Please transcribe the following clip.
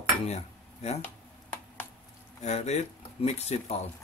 Toppingnya ya. Add it, mix it all.